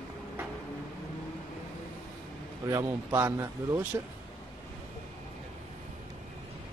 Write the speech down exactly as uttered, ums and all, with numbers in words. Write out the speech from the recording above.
Proviamo un pan veloce.